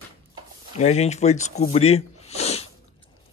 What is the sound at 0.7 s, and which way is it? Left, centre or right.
Speech, centre.